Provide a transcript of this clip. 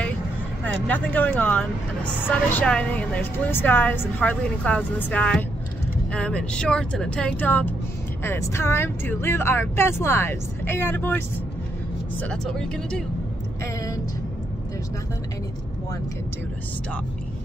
I have nothing going on, and the sun is shining, and there's blue skies and hardly any clouds in the sky. And I'm in shorts and a tank top, and it's time to live our best lives. Hey, Attaboys! So that's what we're gonna do. And there's nothing anyone can do to stop me.